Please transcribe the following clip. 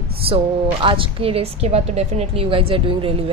सो आज के रेस के बाद तो definitely you guys are doing really well.